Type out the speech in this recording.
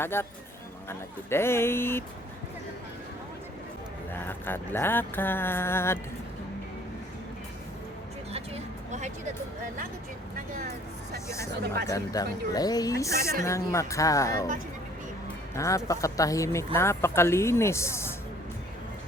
Dagat, mga nagde-date. Lakad-lakad. 阿军，我还记得那个军那个四川军还 Sa magandang place ng Macau. 8000人民币。 Napakatahimik, napakalinis.